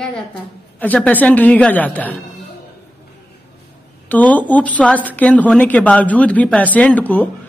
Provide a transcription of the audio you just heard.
जाता है। अच्छा, पेशेंट रीगा जाता है। तो उप स्वास्थ्य केंद्र होने के बावजूद भी पेशेंट को